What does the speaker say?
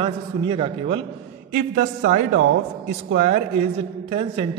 से सुनिएगा केवल। If the side of square is 10 cm।